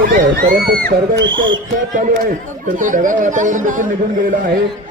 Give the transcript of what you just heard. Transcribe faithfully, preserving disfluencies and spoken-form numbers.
परंतु स्पर्धा इतक्या उत्साहात चालू आहे तर ते ढगाळ वातावरण देखील निघून गेलेलं आहे.